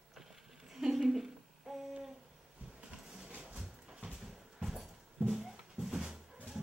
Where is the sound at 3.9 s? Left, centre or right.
Centre.